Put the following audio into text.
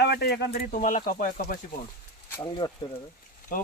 काय वाटतं एकंदरीत तुम्हाला कपाशी पाहून? चांगली वाटते दादा. हो.